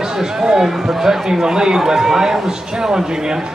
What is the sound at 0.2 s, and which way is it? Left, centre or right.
A man's voice, right.